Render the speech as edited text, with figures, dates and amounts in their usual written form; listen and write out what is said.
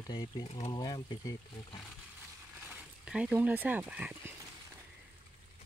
ได้เป็นงามๆ ไปใส่ถุงขาย ขายถุงละ 20 บาท